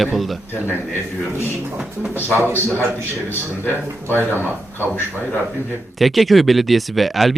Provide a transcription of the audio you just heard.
Yapıldı. Temenni ediyoruz. Sağlık sıhhat içerisinde bayrama kavuşmayı Rabbim hep Tekkeköy Belediyesi ve Elbistan.